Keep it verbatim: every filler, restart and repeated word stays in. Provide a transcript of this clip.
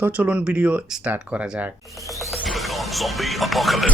তো চলুন video start করা যাক। Zombie Apocalypse.